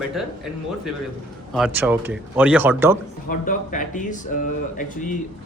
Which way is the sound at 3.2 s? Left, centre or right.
Left.